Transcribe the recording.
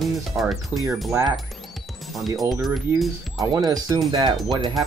Are a clear black on the older reviews. I want to assume that what had happened.